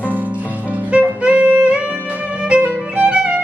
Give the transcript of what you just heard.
(no speech)